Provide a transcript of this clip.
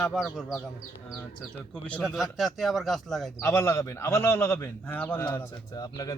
আবার করবো আগামী। আচ্ছা, তো খুবই সুন্দর। থাকতে থাকতে আবার গাছ লাগাই দেবো। আবার লাগাবেন, আবার লাউ লাগাবেন? হ্যাঁ, আবার লাউ। আচ্ছা আচ্ছা, আপনাকে।